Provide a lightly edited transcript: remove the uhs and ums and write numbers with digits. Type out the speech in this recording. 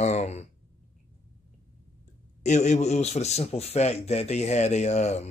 It was for the simple fact that they had a